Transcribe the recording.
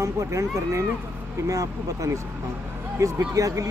को अटेंड करने में कि मैं आपको बता नहीं सकता हूँ। इस बिटिया के लिए।